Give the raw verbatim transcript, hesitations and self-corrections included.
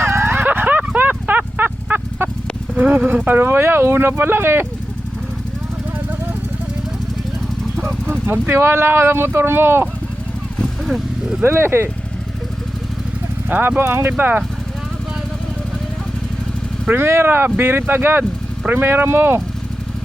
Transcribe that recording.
Ano ba yan? Una pa lang eh. Magtiwala ka sa motor mo. Dali. Habang ang kita. Primera, birit agad. Primera mo.